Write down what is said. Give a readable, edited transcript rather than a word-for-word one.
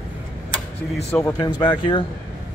See these silver pins back here?